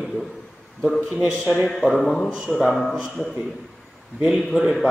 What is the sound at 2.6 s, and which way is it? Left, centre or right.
Speech, centre.